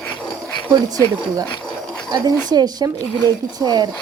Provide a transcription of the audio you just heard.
പൊടിച്ചെടുക്കുക. അതിനുശേഷം ഇതിലേക്ക് ചേർത്ത്.